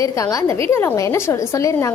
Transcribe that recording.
இருக்காங்க. அந்த வீடியோல அவங்க என்ன சொல்லியிருந்தாங்க?